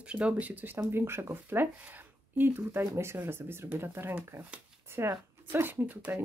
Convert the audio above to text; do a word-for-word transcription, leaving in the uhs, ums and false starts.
Przydałoby się coś tam większego w tle. I tutaj myślę, że sobie zrobię latarenkę. Cia, coś mi tutaj